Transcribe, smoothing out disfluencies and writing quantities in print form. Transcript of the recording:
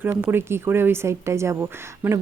করে কী করে ওই সাইডটায় যাব, মানে।